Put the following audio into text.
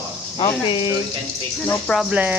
Okay. So we can pick. No problem.